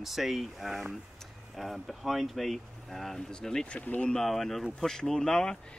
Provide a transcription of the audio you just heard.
See behind me there's an electric lawnmower and a little push lawnmower.